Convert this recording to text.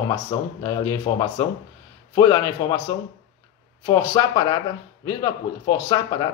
Informação, né? Ali a informação. Foi lá na informação, forçar a parada, mesma coisa, forçar a parada.